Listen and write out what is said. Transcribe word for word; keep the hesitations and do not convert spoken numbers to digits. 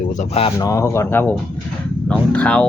ดูสภาพน้องเขาก่อนครับผม น้องเทา